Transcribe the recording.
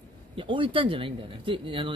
いや、置いたんじゃないんだよね。普通に。